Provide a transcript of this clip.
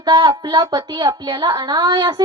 आपला पती आपल्याला अनायासे.